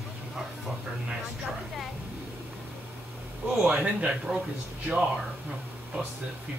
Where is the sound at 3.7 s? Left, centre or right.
Right.